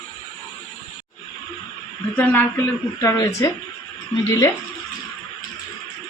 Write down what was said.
ভেতরে নারকেলের পুরটা রয়েছে মিডিলে।